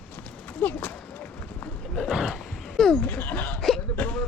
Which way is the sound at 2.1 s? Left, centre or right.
Centre.